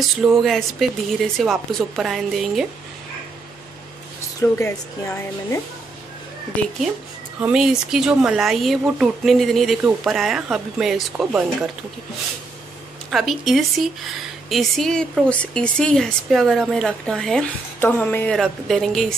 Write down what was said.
Slow gas पे धीरे से वापस ऊपर आने देंगे। स्लो गैस किया है मैंने। देखिए हमें इसकी जो मलाई है वो टूटने नहीं देनी है। देखिए ऊपर आया, अभी मैं इसको बंद कर दूँगी। अभी इसी गैस पे अगर हमें रखना है तो हमें रख देंगे।